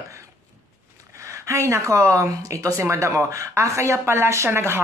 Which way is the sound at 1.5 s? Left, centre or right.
Right.